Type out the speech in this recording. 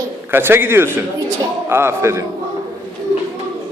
Kaça gidiyorsun? 3'e. Aferin.